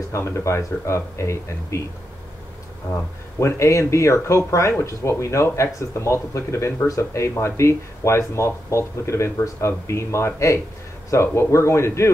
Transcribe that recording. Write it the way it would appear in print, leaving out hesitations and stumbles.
Common divisor of A and B. When A and B are coprime, which is what we know, X is the multiplicative inverse of A mod B, Y is the multiplicative inverse of B mod A. So what we're going to do